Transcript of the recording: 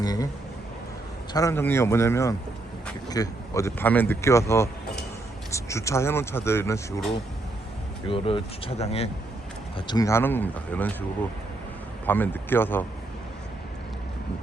차량 정리가 뭐냐면 이렇게 어제 밤에 늦게 와서 주차해 놓은 차들 이런 식으로 이거를 주차장에 다 정리하는 겁니다. 이런 식으로 밤에 늦게 와서.